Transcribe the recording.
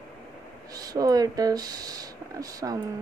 So it is some.